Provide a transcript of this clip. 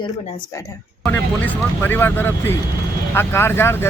બનાસકાંઠા. અને પોલીસ પરિવાર તરફથી આ કાળઝાળ.